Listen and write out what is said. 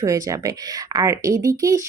হয়ে যাবে। আর এদিকেই।